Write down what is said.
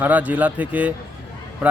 সারা জেলা থেকে।